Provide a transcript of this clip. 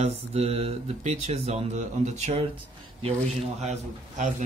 Has the pitches on the shirt. The original has.